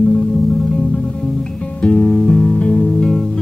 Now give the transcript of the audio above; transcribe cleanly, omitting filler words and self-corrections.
(no speech)